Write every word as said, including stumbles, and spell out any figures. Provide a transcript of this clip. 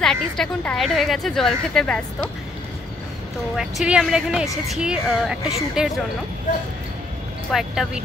Artist এখন tired হয়ে গেছে, জল খেতে ব্যস্ত। তো অ্যাকচুয়ালি আমরা এখানে এসেছি একটা শ্যুটের জন্য, কয়েকটা।